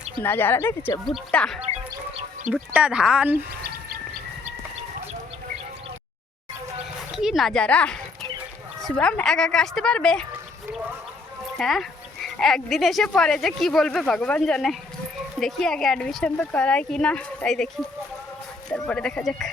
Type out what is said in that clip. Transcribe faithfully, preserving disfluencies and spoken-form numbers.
নাজারা দেখেছো? ভুট্টা, ভুট্টা ধান, কি নাজারা। শুভম একা একা আসতে পারবে? হ্যাঁ, একদিন এসে পরে যে কি বলবে ভগবান জানে। দেখি আগে অ্যাডমিশন তো করায় কি না, তাই দেখি, তারপরে দেখা যাক।